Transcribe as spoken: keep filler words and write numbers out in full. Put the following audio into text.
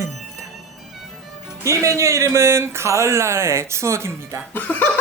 메뉴입니다. 이 메뉴의 이름은 가을날의 추억입니다.